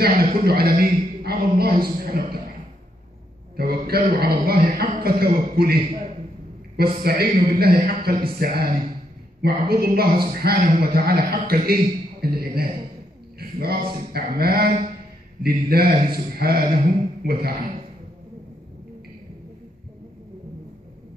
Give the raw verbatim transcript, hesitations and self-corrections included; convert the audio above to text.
بتاعنا كله على مين؟ على الله سبحانه وتعالى. توكلوا على الله حق توكله، واستعينوا بالله حق الاستعانة، واعبدوا الله سبحانه وتعالى حق الايه؟ العبادة. إخلاص الأعمال لله سبحانه وتعالى.